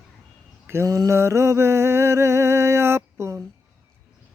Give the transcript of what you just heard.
কেউ না রবে রে আপন।